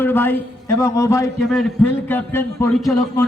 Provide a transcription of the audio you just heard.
ভাই এবং উভয় টিমের ফিল্ড ক্যাপ্টেন, পরিচালক।